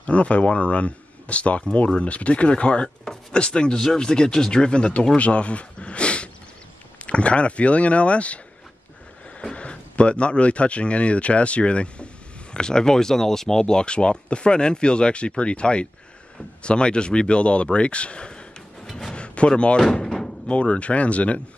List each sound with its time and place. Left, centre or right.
0.0 s speech: left
9.4 s speech: left
18.9 s music: centre
19.1 s a sound: left
19.8 s door: centre
20.4 s speech: left